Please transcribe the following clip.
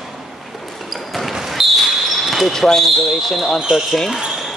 Good triangulation on 13.